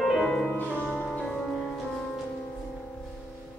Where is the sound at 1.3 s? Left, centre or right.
Centre.